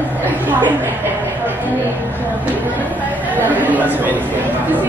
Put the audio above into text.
That's amazing.